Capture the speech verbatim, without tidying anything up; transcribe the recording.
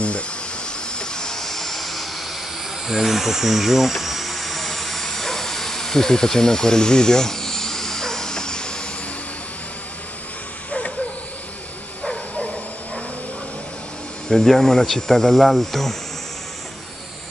Vieni un po' più in giù. Tu stai facendo ancora il video? Vediamo la città dall'alto.